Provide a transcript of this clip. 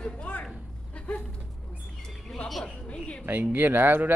Main game lah budak.